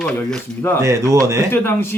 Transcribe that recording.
열렸습니다. 네, 노원에. 그때 당시.